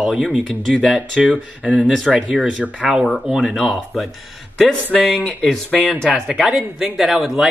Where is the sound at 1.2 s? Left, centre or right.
Right.